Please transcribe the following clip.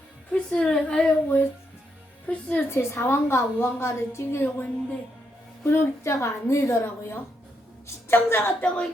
플스를 하려고 플스 제 4왕가 5왕가를 찍으려고 했는데 구독자가 안 늘더라고요. 시청자가.